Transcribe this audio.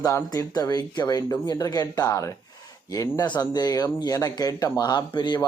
தான் தீர்த்து வைக்க வேண்டும் என்று கேட்டார். என்ன சந்தேகம் என கேட்ட மகா.